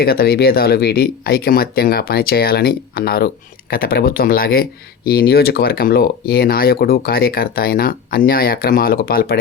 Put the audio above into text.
వ్యక్తిగత విభేదాలు వీడి ఐకమత్యంగా పనిచేయాలని అన్నారు. గత ప్రభుత్వంలాగే ఈ నియోజకవర్గంలో ఏ నాయకుడు, కార్యకర్త అయినా అన్యాయ అక్రమాలకు పాల్పడితే.